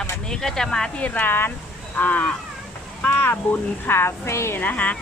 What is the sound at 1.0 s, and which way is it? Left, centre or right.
Speech, left.